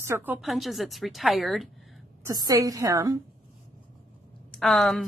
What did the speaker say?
Circle punches. It's retired to save him.